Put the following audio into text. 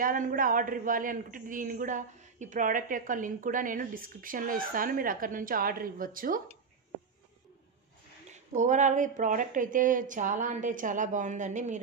చేయాలని కూడా ఆర్డర్ ఇవ్వాలి అనుకుంటే దీన్ని కూడా ఈ ప్రోడక్ట్ యొక్క లింక్ కూడా నేను డిస్క్రిప్షన్లో ఇస్తాను, మీరు అక్కడ నుంచి ఆర్డర్ ఇవ్వచ్చు. ఓవరాల్గా ఈ ప్రోడక్ట్ అయితే చాలా అంటే చాలా బాగుందండి. మీరు.